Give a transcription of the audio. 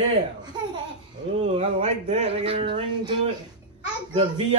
Oh, I like that. I got a ring to it. The